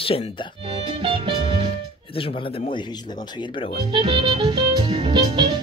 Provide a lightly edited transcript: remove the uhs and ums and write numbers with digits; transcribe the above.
60. Este es un parlante muy difícil de conseguir, pero bueno.